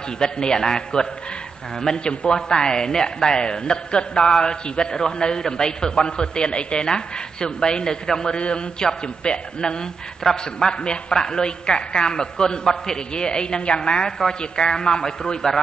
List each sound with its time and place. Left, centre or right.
0.2 s a man's voice: left